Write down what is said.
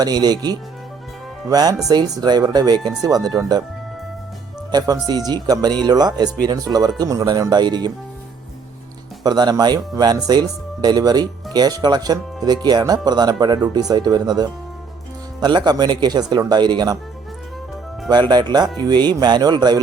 കമ്പനിയിലേക്ക് van sales ഡ്രൈവറുടെ vacancy വന്നിട്ടുണ്ട്. എഫ്എംസിജി കമ്പനിയിലുള്ള എക്സ്പീരിയൻസ് ഉള്ളവർക്ക് മുൻഗണന ഉണ്ടായിരിക്കും. പ്രധാനമായും van sales, delivery, cash collection ഇതൊക്കെയാണ് പ്രധാനപ്പെട്ട ഡ്യൂട്ടീസ് ആയിട്ട് വരുന്നത്. നല്ല കമ്മ്യൂണിക്കേഷൻ സ്കിൽ ഉണ്ടായിരിക്കണം. വാലിഡ് ആയിട്ടുള്ള UAE manual driving.